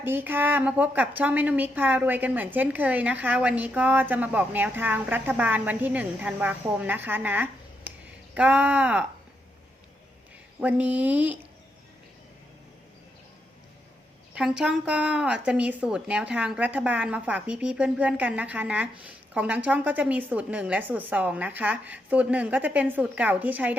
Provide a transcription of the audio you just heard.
ดีค่ะมาพบกับช่องแม่นุมิกพารวยกันเหมือนเช่นเคยนะคะ วันนี้ก็จะมาบอกแนวทางรัฐบาลวันที่1ธันวาคมนะคะนะ ก็ วันนี้ ทางช่องก็จะมีสูตรแนวทางรัฐบาลมาฝากพี่ๆเพื่อนๆกันนะคะนะ ของทางช่องก็จะมีสูตร 1 และสูตร 2 นะคะ สูตร 1 ก็จะเป็นสูตรเก่าที่ใช้